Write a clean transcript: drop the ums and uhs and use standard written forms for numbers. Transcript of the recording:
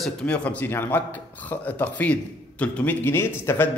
650، يعني معاك تخفيض 300 جنيه تستفاد.